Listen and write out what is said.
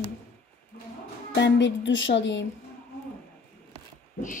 Ben bir duş alayım.